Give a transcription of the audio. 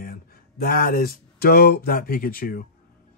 That is dope, that Pikachu.